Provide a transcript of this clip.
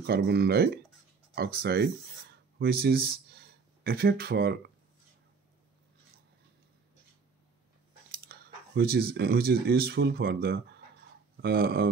Carbon dioxide, which is effect for which is useful for the